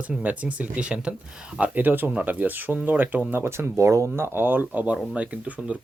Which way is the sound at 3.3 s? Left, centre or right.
Right.